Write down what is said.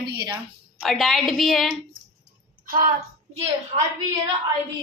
और डाइट भी है। हाँ, ये हार्ट भी है ना, आई भी।